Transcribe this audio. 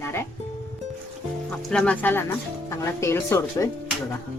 आहे. आपला मसाला ना चांगला तेल सोडतोय बघा.